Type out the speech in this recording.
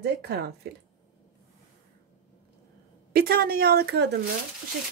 De karanfil. Bir tane yağlı kağıdımı bu şekilde.